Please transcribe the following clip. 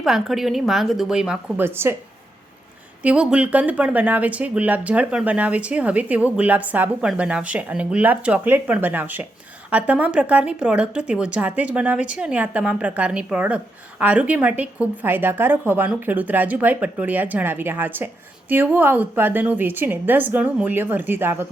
પાંખડીઓની માંગ દુબઈમાં ખૂબ જ છે. તેઓ ગુલકંદ પણ બનાવે છે, ગુલાબ જળ પણ બનાવે છે. હવે તેઓ ગુલાબ સાબુ પણ બનાવશે અને ગુલાબ ચોકલેટ પણ બનાવશે. આ તમામ પ્રકારની પ્રોડક્ટ તેઓ જાતે જ બનાવે છે અને આ તમામ પ્રકારની પ્રોડક્ટ આરોગ્ય માટે ખૂબ ફાયદાકારક હોવાનું ખેડૂત રાજુભાઈ પટોડિયા જણાવી રહ્યા છે. તેઓ આ ઉત્પાદનો વેચીને 10 ગણું મૂલ્ય વર્ધિત આવક.